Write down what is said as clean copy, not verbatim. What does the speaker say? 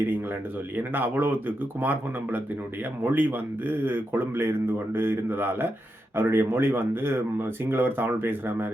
செய்கிறீங்களேன்னு சொல்லி. என்னென்னா அவ்வளோத்துக்கு குமார் பொன்னம்பலத்தினுடைய மொழி வந்து கொழும்புல இருந்து கொண்டு இருந்ததால் அவருடைய மொழி வந்து சிங்களவர் தமிழ் பேசுகிற மாதிரி.